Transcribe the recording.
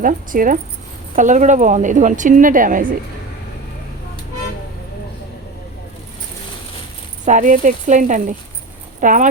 కదా చీర కలర్ కూడా బాగుంది. ఇదిగోండి చిన్న డ్యామేజ్. శారీ అయితే ఎక్సలెంట్ అండి. రామా.